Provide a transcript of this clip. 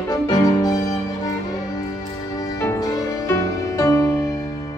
(no speech)